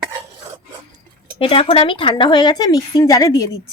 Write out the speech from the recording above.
এটা এখন আমি ঠান্ডা হয়ে গেছে মিক্সিং জারে দিয়ে দিচ্ছি।